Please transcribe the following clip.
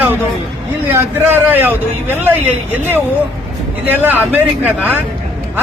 ಯಾವುದು, ಇಲ್ಲಿ ಅಗ್ರಹಾರ ಯಾವುದು, ಇವೆಲ್ಲ ಎಲ್ಲಿವು? ಇದೆಲ್ಲ ಅಮೆರಿಕನ?